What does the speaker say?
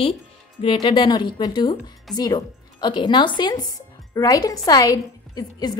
greater than or equal to 0. Okay, now since right hand side is